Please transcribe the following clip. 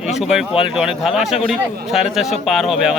এই সুপারির কোয়ালিটি অনেক ভালো, আশা করি 450 পার হবে। আমার।